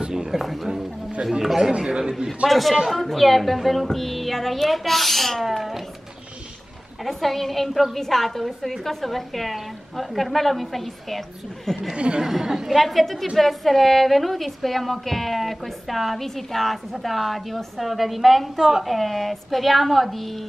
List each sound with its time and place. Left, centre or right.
0.3 s a sound: centre
1.8 s a sound: right
2.2 s music: centre
7.1 s music: centre
11.9 s speech: right
12.3 s a woman's voice: centre
12.7 s music: centre
18.6 s a woman's voice: centre
18.9 s music: centre